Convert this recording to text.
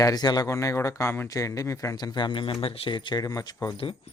శారీస్ ఎలాగ ఉన్నాయో కూడా కామెంట్ చేయండి. మీ friends and family మెంబర్కి share చేయడం మర్చిపోవద్దు.